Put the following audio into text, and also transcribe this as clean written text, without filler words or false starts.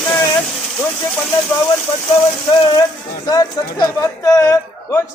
250, 52, 55, 60, 60, 70, 72, 200.